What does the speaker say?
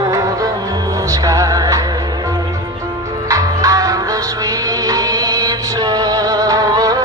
Golden sky and the sweet silver.